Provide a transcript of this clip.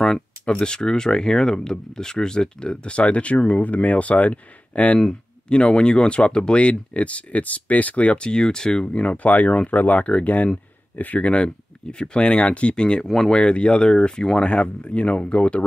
Front of the screws right here, the screws that the side that you remove, the male side. And you know, when you go and swap the blade, it's basically up to you to, you know, apply your own threadlocker again if you're planning on keeping it one way or the other. If you want to have, you know, go with the